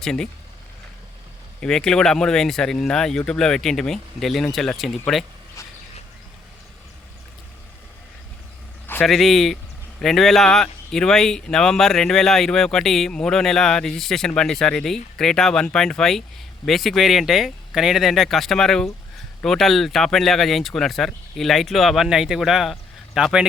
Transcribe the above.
వచ్చింది. ఈ వెహికల్ కూడా అమ్ముడు పోయింది సార్. నిన్న యూట్యూబ్లో పెట్టింటిమి, ఢిల్లీ నుంచి వెళ్ళి వచ్చింది ఇప్పుడే సార్. ఇది 2020 నవంబర్ 2021 మూడో నెల రిజిస్ట్రేషన్ బండి సార్. ఇది క్రేటా 1.5 బేసిక్ వేరియంటే. కానీ ఏంటంటే customer total top end లాగా చేయించుకున్నాడు సార్. ఈ లైట్లు అవన్నీ అయితే కూడా టాప్ ఎండ్.